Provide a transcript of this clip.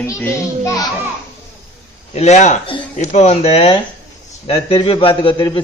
Centimetre இல்லையா? இப்போ வந்து திருப்பி பார்த்துக்கோ, திருப்பி.